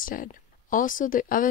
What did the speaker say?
Also, the